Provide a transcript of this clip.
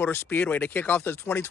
Motor Speedway to kick off the